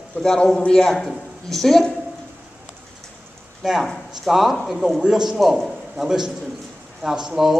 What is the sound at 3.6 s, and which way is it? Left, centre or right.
A man's voice, centre.